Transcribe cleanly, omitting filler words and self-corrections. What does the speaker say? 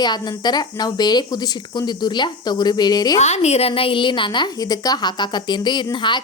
ಆದ ನಂತರ ನಾವು ಬೇಳೆ ಕುದಿಸಿ ಇಟ್ಕೊಂಡಿದ್ದುರ್ಲ ತೊಗರಿ ಬೇಳೆ ರೀ, ಆ ನೀರನ್ನ ಇಲ್ಲಿ ನಾನು ಇದಕ್ಕೆ ಹಾಕಾಕತ್ತೀನಿ ರೀ. ಇದನ್ನ ಹಾಕಿ.